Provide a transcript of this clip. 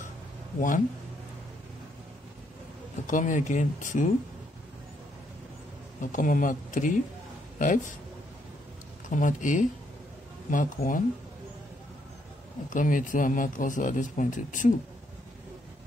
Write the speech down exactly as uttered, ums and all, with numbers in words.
one. I come here again, two. I come and mark three, right? Come at A, mark one. I come here two and mark also at this point two.